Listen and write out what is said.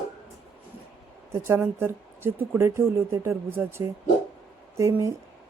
त्याच्यानंतर जे तुकडे ठेवले होते टरबुजाचे ते मी.